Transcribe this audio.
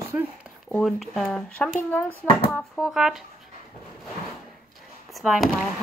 Und Champignons nochmal Vorrat. Zweimal.